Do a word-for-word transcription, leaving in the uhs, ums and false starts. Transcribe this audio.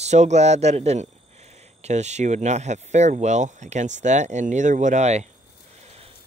So glad that it didn't, because she would not have fared well against that, and neither would I.